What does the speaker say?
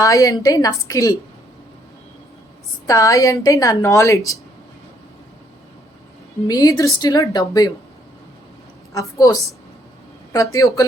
స్థాయి అంటే నా స్కిల్, స్థాయి అంటే నా నాలెడ్జ్. మీ దృష్టిలో డబ్బేమో. అఫ్కోర్స్ ప్రతి ఒక్కరు.